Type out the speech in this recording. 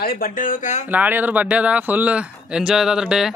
ನಾಳೆ ಅದ್ರ ಬರ್ಡೇ ಅದ, ಫುಲ್ ಎಂಜಾಯ್ ಅದ ಅದ್ರ ಡೇ.